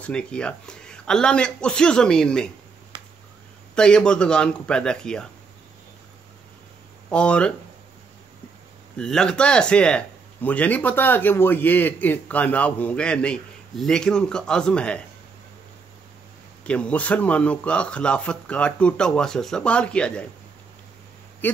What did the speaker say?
उसने किया। अल्लाह ने उसी ज़मीन में तैयब एर्दोगान को पैदा किया और लगता ऐसे है, मुझे नहीं पता कि वो ये कामयाब होंगे या नहीं, लेकिन उनका अज़्म है कि मुसलमानों का खिलाफत का टूटा हुआ सिलसिला बहाल किया जाए।